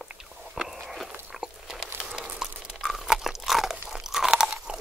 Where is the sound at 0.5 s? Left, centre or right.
Centre.